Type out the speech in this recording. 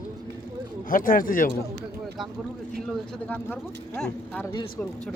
হাঁটতে হাঁটতে যাবো। গান করবো, তিন লোক একসাথে গান ধরবো, হ্যাঁ, আর রিলস করবো ছোট।